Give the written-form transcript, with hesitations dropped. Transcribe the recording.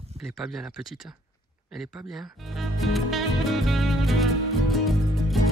Elle est pas bien la petite. Elle est pas bien.